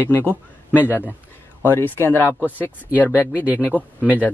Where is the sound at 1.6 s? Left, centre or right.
Left.